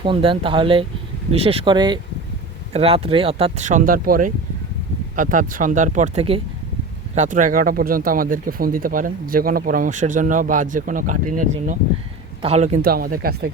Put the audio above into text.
Phone দেন তাহলে বিশেষ করে রাত্রে, অর্থাৎ সন্ধ্যার পরে, অর্থাৎ সন্ধ্যার পর থেকে রাত্র 11টা পর্যন্ত আমাদেরকে ফোন দিতে পারেন যে কোনো পরামর্শের জন্য বা যে কোনো কাটিংয়ের জন্য। তাহলে কিন্তু আমাদের কাছ থেকে।